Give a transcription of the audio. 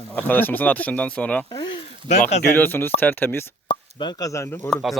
Arkadaşımızın atışından sonra Ben bak kazandım. görüyorsunuz tertemiz. Ben kazandım. Oğlum.